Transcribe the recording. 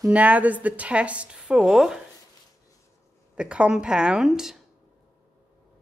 Now there's the test for the compound.